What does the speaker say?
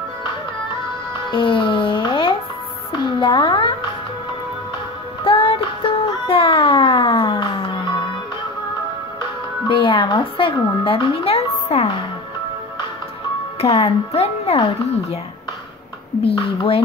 Es la tortuga. Veamos segunda adivinanza. Canto en la orilla, vivo en